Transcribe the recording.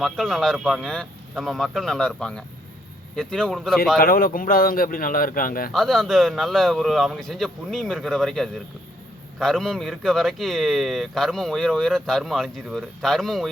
மக்கள் நல்லா இருப்பாங்க, நம்ம மக்கள் நல்லா இருப்பாங்க. எத்தனையோ குடும்பத்தில் சரி, கடவுளை கும்பிடாதவங்க எப்படி நல்லா இருக்காங்க? அது அந்த நல்ல ஒரு அவங்க செஞ்ச புண்ணியம் இருக்கிற வரைக்கும் அது இருக்குது. கருமம் இருக்க வரைக்கும் கருமம் உயர உயர தர்மம் அழிஞ்சிட்டு வரும். தர்மம்.